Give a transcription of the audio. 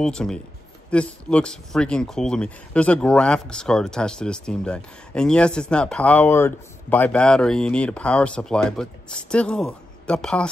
To me. This looks freaking cool to me. There's a graphics card attached to this Steam Deck. And yes, it's not powered by battery. You need a power supply, but still, the